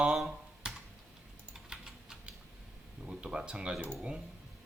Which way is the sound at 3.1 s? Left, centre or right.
Centre.